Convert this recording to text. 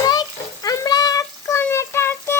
আমরা এখন এটাকে।